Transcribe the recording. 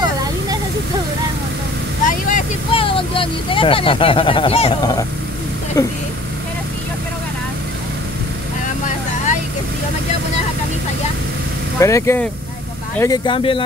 Ahí necesito durar un montón. Ahí va a decir puedo, don Johnny. Usted ya sabe a qué me refiero. Sí. Pero sí, yo quiero ganar. Ahí vamos a estar. Ay, que si yo me quiero poner esa camisa ya. Pero es que cambien la